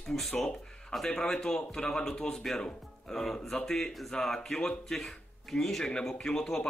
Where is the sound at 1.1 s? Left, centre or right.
Centre.